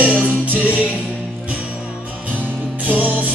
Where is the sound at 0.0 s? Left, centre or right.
Right.